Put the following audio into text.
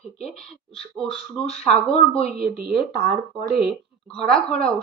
থেকে অশ্রুর সাগর বইয়ে দিয়ে তারপরে ঘরা ঘরা।